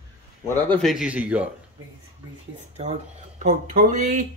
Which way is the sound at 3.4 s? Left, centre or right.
Right.